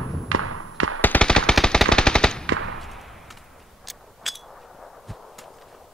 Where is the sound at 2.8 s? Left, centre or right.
Centre.